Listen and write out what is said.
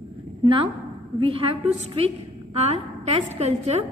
Now we have to streak our test culture.